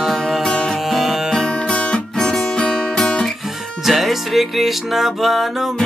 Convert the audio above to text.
Jai Shri Krishna भनौ।